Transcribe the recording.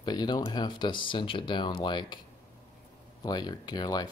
But you don't have to cinch it down like your life.